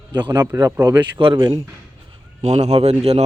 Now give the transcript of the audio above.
যখন আপনারা প্রবেশ করবেন মনে হবেন যেন।